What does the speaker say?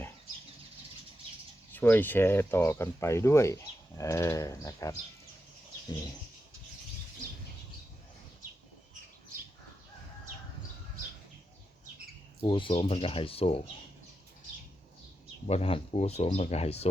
ช่วยแชร์ต่อกันไปด้วย นะครับ นี่ ปู่โสมเพิ่นก็ให้โชค บ่หันปู่โสมเพิ่นก็ให้โช